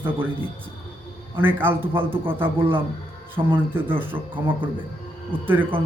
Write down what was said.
করে দিচ্ছি। অনেক আলতু ফালতু কথা বললাম, সম্মানিত দর্শক ক্ষমা করবেন। উত্তরে।